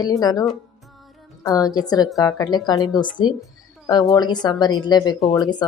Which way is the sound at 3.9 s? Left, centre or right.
Centre.